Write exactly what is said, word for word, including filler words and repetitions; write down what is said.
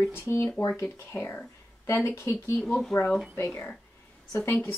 Routine orchid care. Then the keiki will grow bigger. So thank you.